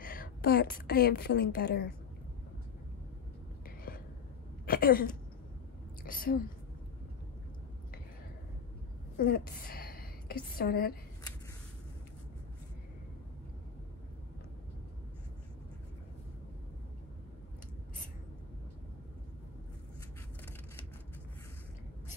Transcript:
But I am feeling better. So let's get started. So.